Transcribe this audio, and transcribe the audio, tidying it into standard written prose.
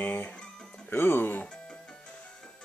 Ooh.